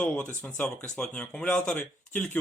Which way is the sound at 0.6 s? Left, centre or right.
Left.